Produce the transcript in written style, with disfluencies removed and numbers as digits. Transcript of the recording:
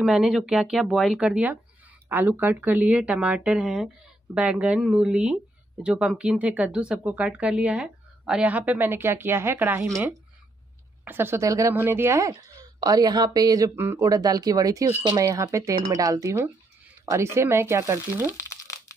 मैंने जो क्या किया, बॉईल कर दिया, आलू कट कर लिए, टमाटर हैं, बैंगन, मूली, जो पम्पकिन थे, कद्दू, सबको कट कर लिया है। और यहाँ पे मैंने क्या किया है, कढ़ाई में सरसों तेल गर्म होने दिया है। और यहाँ पे ये जो उड़द दाल की वड़ी थी उसको मैं यहाँ पे तेल में डालती हूँ। और इसे मैं क्या करती हूँ,